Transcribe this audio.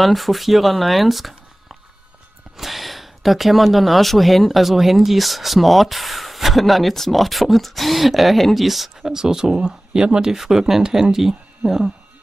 Von 94. Da kann man dann auch schon also Handys, Smart, nein, nicht Smartphones, Handys, also so, wie hat man die früher genannt, Handy, ja.